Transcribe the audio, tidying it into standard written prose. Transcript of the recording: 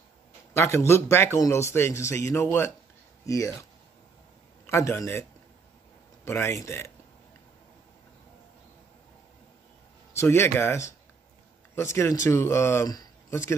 I can look back on those things and say, you know what? Yeah, I done that, but I ain't that. So yeah, guys, let's get into